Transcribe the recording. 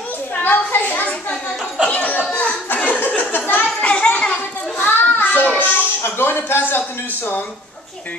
So, I'm going to pass out the new song. Okay.